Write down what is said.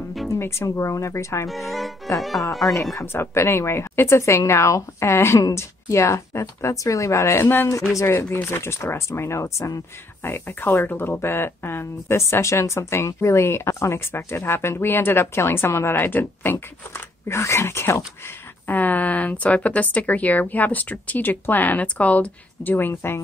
It makes him groan every time that our name comes up. But anyway, it's a thing now, and yeah, that's really about it. And then these are just the rest of my notes, and I colored a little bit, and this session, something really unexpected happened. We ended up killing someone that I didn't think we were gonna kill. And so I put this sticker here. We have a strategic plan. It's called Doing Things.